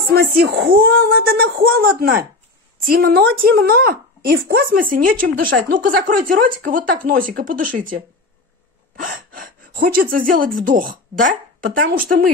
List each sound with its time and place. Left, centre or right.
0.1 s speech: right
9.0 s speech: right